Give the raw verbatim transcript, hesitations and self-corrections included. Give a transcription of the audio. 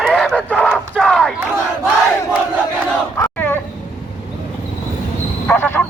জবাব চাই। প্রশাসন।